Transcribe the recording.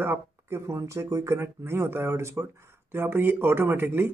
आपके फ़ोन से कोई कनेक्ट नहीं होता है हॉटस्पॉट तो यहाँ पर ये ऑटोमेटिकली।